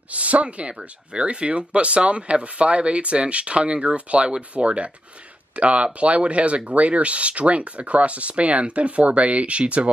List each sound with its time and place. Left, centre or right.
0.1 s speech: right